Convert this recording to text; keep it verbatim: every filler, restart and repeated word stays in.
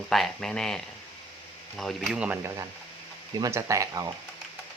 แตกแน่ๆ เราอย่าไปยุ่งกับมันก็แล้วกัน เดี๋ยวมันจะแตกเอา